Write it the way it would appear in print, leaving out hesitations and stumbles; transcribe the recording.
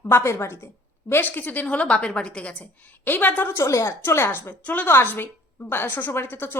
বাপের বাড়িতে। বেশ কিছুদিন হলো বাপের বাড়িতে গেছে। এইবার ধরো চলে আসবে, চলে তো আসবেই, শ্বশুরবাড়িতে তো।